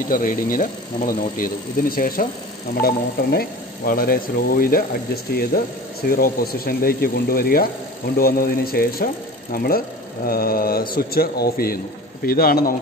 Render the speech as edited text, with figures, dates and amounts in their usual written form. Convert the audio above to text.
Metre റീഡിങ്ങിൽ നമ്മൾ not ചെയ്തു. ഇതിന് ശേഷം നമ്മുടെ മോട്ടറിനെ വളരെ സ്ലോയിൽ അഡ്ജസ്റ്റ് ചെയ്ത് സീറോ പൊസിഷനിലേക്ക് കൊണ്ടുവരിക. കൊണ്ടുവന്നതിന് ശേഷം നമ്മൾ സ്വിച്ച് ഓഫ് ചെയ്യുന്നു. അപ്പോൾ ഇതാണ് നമുക്ക്.